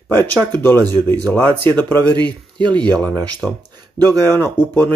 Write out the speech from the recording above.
Pa je čak dolazio do izolacije da proveri je li jela nešto, dok ga je ona uporno.